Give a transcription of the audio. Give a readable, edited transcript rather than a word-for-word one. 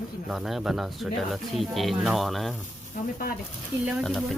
Los na, npaj no sawv daws los txhij ces noj na. กินแล้วมันจะ